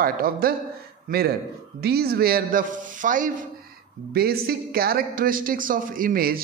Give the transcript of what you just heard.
Part of the mirror. These were the five basic characteristics of image.